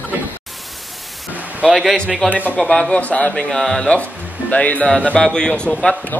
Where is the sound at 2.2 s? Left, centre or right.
Right.